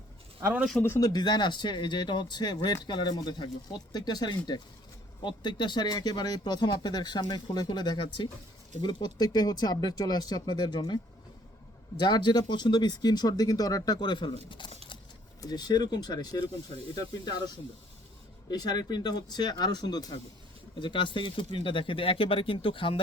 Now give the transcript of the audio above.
আর অনেক সুন্দর সুন্দর ডিজাইন আসছে। এই যে এটা হচ্ছে রেড কালারের মধ্যে থাকবে। প্রত্যেকটা শাড়ি ইনটেক, প্রত্যেকটা শাড়ি একেবারে প্রথম আপনাদের সামনে খুলে খুলে দেখাচ্ছি। এগুলো প্রত্যেকটাই হচ্ছে আপডেট চলে আসছে আপনাদের জন্য। যার যেটা পছন্দ হবে স্ক্রিনশট দিয়ে কিন্তু অর্ডারটা করে ফেলবেন। এই যে সেরকম শাড়ি, সেরকম শাড়ি। এটার প্রিন্টটা আরো সুন্দর, এই শাড়ির প্রিন্টটা হচ্ছে আরো সুন্দর থাকবে। এই যে কাছ থেকে একটু প্রিন্টটা দেখে দিই, একেবারে কিন্তু খান্দা।